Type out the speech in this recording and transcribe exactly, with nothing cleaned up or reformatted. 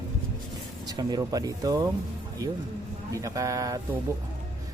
At saka meron pa dito, ayun, di nakatubo.